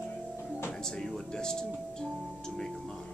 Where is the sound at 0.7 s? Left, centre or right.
Centre.